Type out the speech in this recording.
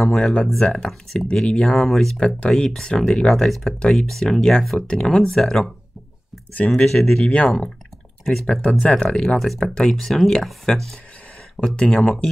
E alla z. Se deriviamo rispetto a y, derivata rispetto a y di f, otteniamo 0. Se invece deriviamo rispetto a z, derivata rispetto a y di f, otteniamo.